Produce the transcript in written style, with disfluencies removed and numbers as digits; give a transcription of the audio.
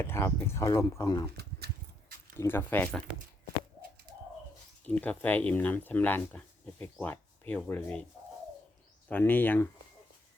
เท้าไปเข้าร่มเข้าเงา กินกาแฟก่อน กินกาแฟอิ่มน้ำสำราญก่อนจะไปกวาดเพียวบริเวณ ตอนนี้ยัง